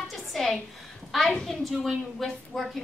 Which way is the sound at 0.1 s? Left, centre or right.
Centre.